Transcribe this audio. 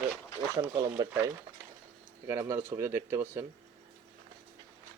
Ocean কলম্বের টাই, এখানে আপনারা ছবিতে দেখতে পাচ্ছেন।